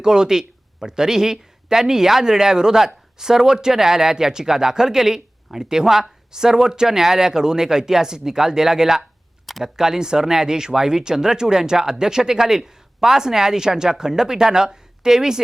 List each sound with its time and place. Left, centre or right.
0.0 s speech: right
9.5 s speech: centre
9.7 s speech: right